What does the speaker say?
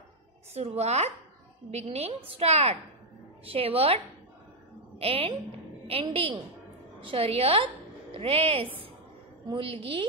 सुरुवात, beginning, start. शेवट, and, ending. शर्यत, रेस. मुलगी.